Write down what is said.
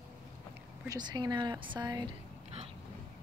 We're just hanging out outside.